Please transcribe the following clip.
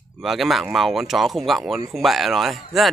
Và cái mảng màu con chó không gọng, con không bệ nó này rất là.